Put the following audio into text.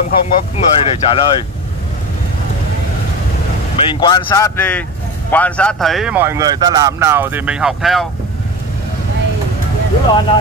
Không có người để trả lời. Mình quan sát đi, quan sát thấy mọi người ta làm nào thì mình học theo.